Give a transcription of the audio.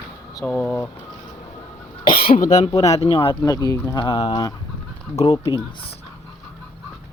So, puntahan po natin yung ating naging groupings.